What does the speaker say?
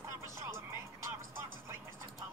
Time for Charlamagne. My response is late. It's just.